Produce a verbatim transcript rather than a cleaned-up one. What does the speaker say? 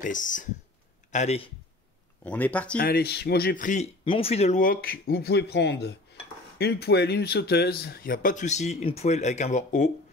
Épaisse. Allez, on est parti. Allez, moi j'ai pris mon Fiddle Wok. Vous pouvez prendre une poêle, une sauteuse, il n'y a pas de souci, une poêle avec un bord haut.